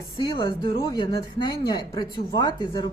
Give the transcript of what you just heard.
Сила, здоров'я, натхнення працювати, заробляти.